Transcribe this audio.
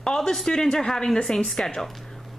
All the students are having the same schedule.